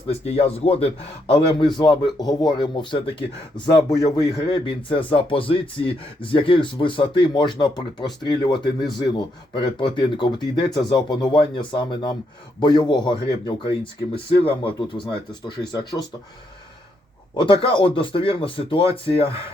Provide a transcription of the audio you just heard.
Я згоден, але ми з вами говоримо все-таки за бойовий гребінь, це за позиції, з яких з висоти можна прострілювати низину перед противником. От йдеться за опанування саме нам бойового гребня українськими силами. Тут, ви знаєте, 166. Отака от достовірна ситуація.